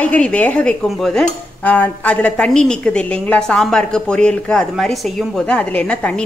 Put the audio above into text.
காய்கறி வேக வைக்கும்போது அதில் தண்ணி நிற்குது இல்லைங்களா, சாம்பாருக்கு பொரியலுக்கு அது மாதிரி செய்யும்போது அதில் என்ன தண்ணி.